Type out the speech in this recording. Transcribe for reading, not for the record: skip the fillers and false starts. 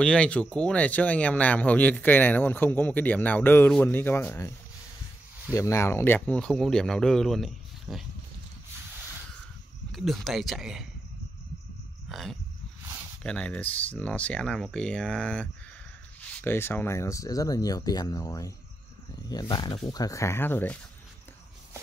Như anh chủ cũ này trước anh em làm hầu như cái cây này nó còn không có một cái điểm nào đơ luôn đấy các bác ạ. Điểm nào nó cũng đẹp luôn, không có điểm nào đơ luôn đấy. Cái đường tay chạy này. Đấy. Cái này thì nó sẽ là một cái cây sau này nó sẽ rất là nhiều tiền rồi. Hiện tại nó cũng khá khá rồi đấy.